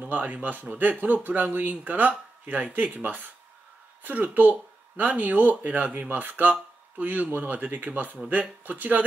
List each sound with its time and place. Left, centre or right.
0.0 s speech: right